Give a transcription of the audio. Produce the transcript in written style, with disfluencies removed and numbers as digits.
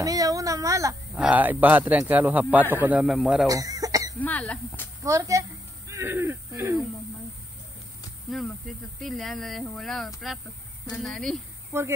Mira una mala. Ay, vas a trancar los zapatos cuando yo me muera vos. Mala. ¿Por qué? No, el mosquito tile anda desvolado el plato, la nariz. Porque